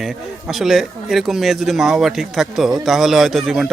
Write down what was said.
আসলে এরকম মেয়ে যদি মা বাবা ঠিক থাকতো তাহলে হয়তো জীবনটা।